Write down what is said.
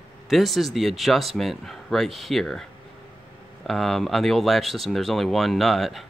This is the adjustment right here. On the old latch system, there's only one nut.